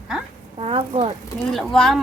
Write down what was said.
ఆ? నాకు.